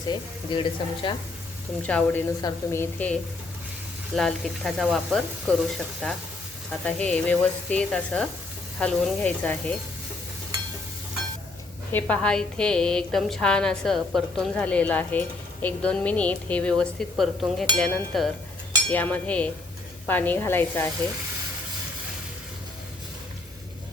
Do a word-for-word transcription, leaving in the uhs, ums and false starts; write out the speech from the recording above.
दीड चमचा तुमच्या आवडीनुसार तुम्ही इथे लाल तिखटाचा वापर करू शकता. आता हे व्यवस्थित असं हलवून घ्यायचं आहे. हे पहा, इथे एकदम छान असं परतून झालेलं आहे. एक दोन मिनिट हे व्यवस्थित परतून घेतल्यानंतर यामध्ये पाणी घालायचं आहे.